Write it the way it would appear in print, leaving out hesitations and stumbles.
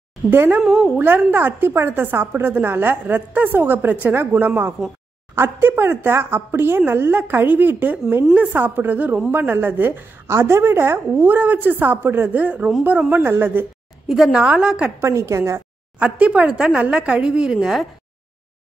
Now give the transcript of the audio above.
தினமும் உலர்ந்த அத்திப்பழத்தை சாப்பிட்றதுனால இரத்த சோகை பிரச்சனை குணமாகும். அத்திப்பழத்தை அப்படியே நல்லா கழுவிட்டு மென்று சாப்பிட்றது ரொம்ப நல்லது. அதை விட ஊற வச்சு சாப்பிட்றது ரொம்ப ரொம்ப நல்லது. இதை நாலாக கட் பண்ணிக்கங்க. அத்திப்பழத்தை நல்லா கழுவிடுங்க.